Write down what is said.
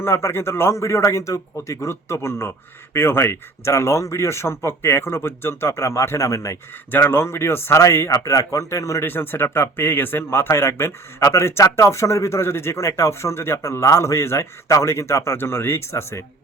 আপনার কিন্তু লং ভিডিওটা কিন্তু অতি গুরুত্বপূর্ণ। প্রিয় ভাই, যারা লং ভিডিও সম্পর্কে এখনো পর্যন্ত আপনারা মাঠে নামেন নাই, যারা লং ভিডিও ছাড়াই আপনারা কন্টেন্ট মনিটাইজেশন সেটআপটা পেয়ে গেছেন, মাথায় রাখবেন আপনার এই চারটা অপশনের ভিতরে যদি যে কোনো একটা অপশন যদি আপনার লাল হয়ে যায়, তাহলে কিন্তু আপনার জন্য রিস্ক আছে।